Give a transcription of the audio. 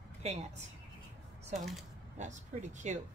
pants. So that's pretty cute.